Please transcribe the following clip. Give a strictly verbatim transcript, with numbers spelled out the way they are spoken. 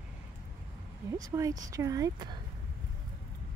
Here's White Stripe.